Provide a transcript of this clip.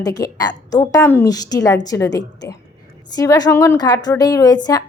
থেকে এতটা মিষ্টি লাগছিল দেখতে। শ্রীবাস অঙ্গন ঘাট রোডেই রয়েছে।